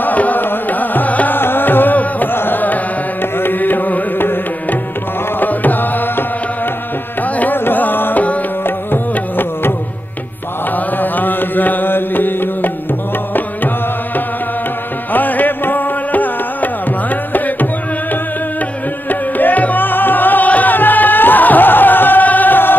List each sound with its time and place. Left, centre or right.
0.0 s music: left
1.3 s music: left
5.4 s music: left
7.5 s music: left
11.0 s music: left
15.1 s music: left
19.0 s music: left